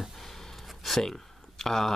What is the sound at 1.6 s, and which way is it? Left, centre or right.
Speech, centre.